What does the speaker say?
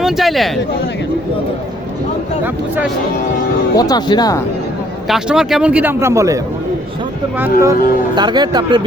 কেমন চাইলেন? 85 না? কাস্টমার কেমন কি দাম টাম বলে? 70 72। টার্গেট আপনি?